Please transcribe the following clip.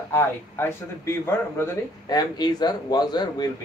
I, আইয়ের সাথে be verb আমরা জানি am, is, are, was, were, will be.